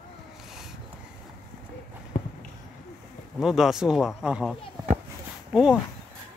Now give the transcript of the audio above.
Ну да, с угла, ага. О!